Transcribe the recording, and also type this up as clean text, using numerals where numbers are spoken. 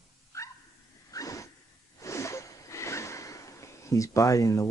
He's biting the